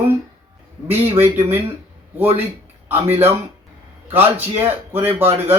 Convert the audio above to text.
B vitamin, folic அமிலம், கால்சிய குறைபாடுகள்.